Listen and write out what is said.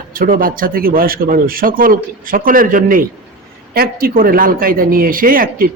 ছোট বাচ্চা থেকে বয়স্ক মানুষ সকলের জন্যেই একটি করে লাল কায়দা নিয়ে এসে একটি।